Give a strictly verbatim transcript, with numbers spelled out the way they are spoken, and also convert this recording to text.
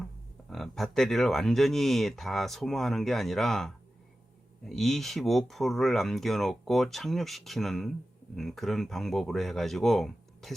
어, 배터리를 완전히 다 소모하는 게 아니라 이십오 퍼센트를 남겨놓고 착륙시키는 음, 그런 방법으로 해가지고.